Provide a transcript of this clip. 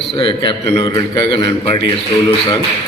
Captain அவர்களுக்காக நான் பாடிய சோலோ சாங்.